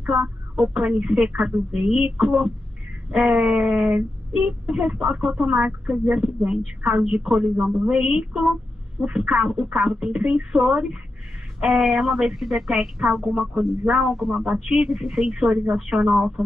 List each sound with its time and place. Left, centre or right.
0.0 s a woman's voice: right